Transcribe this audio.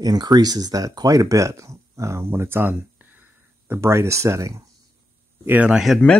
increases that quite a bit when it's on the brightest setting. And I had mentioned